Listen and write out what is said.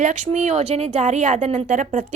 ಗೃಹಲಕ್ಷ್ಮಿ ಯೋಜನೆ ಜಾರಿಯಾದ ನಂತರ ಪ್ರತಿ.